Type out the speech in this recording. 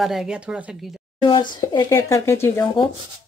रह गया थोड़ा सा घी। व्यूअर्स, एक एक करके चीज़ों को।